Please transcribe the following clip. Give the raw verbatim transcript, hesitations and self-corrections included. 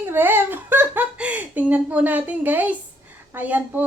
Ref. Tingnan po natin, guys. Ayan po.